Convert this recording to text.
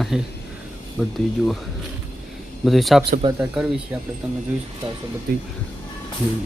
છે બધું જુઓ, બધું સાફ સફાઈ કરવી છે આપણે. તમે જોઈ શકતા હશો બધી.